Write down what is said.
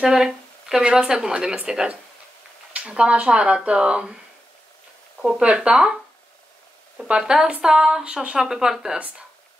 Se pare că miroase a gumă de mestecat. Cam așa arată coperta pe partea asta și așa pe partea asta.